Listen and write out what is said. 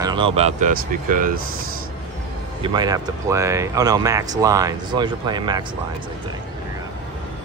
I don't know about this because you might have to play, oh no, max lines. As long as you're playing max lines, I think.